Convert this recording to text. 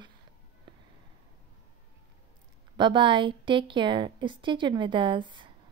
Bye bye, take care, stay tuned with us.